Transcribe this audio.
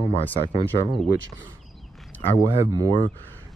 My cycling channel, which I will have more.